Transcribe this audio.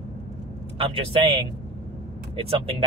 I'm just saying it's something that